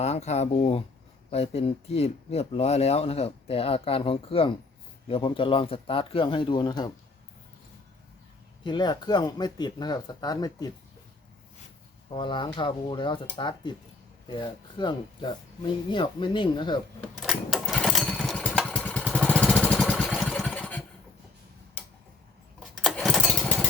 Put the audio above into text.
ล้างคาบูไปเป็นที่เรียบร้อยแล้วนะครับ แต่อาการของเครื่อง เดี๋ยวผมจะลองสตาร์ทเครื่องให้ดูนะครับ ที่แรกเครื่องไม่ติดนะครับ สตาร์ทไม่ติด พอล้างคาบูแล้วสตาร์ทติด แต่เครื่องจะไม่เงียบไม่นิ่งนะครับ